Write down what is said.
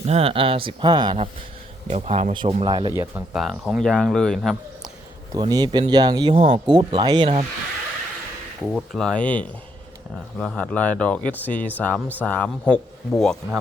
5 R15 นะครับ เดี๋ยวพามาชมรายละเอียดต่างๆ ของยางเลยนะครับ ตัวนี้เป็นยางยี่ห้อกู๊ดไลท์นะครับ กู๊ดไลท์ รหัสลายดอก SC 336บวกนะครับ